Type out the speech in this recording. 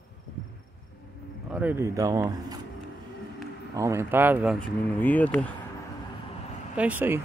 Agora ele dá uma aumentada, dá uma diminuída. É isso aí.